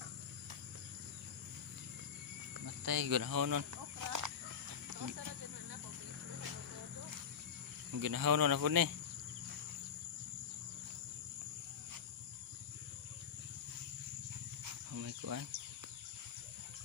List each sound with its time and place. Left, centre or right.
2.6 s speech: right
7.9 s speech: right
14.9 s cricket: right